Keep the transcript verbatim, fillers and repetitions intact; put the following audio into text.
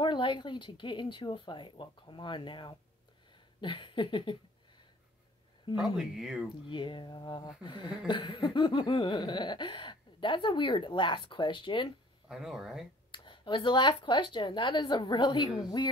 More likely to get into a fight? Well, come on now. Probably you. Yeah. That's a weird last question. I know, right? That was the last question. That is a really It is. weird.